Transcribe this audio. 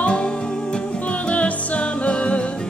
Home for the summer.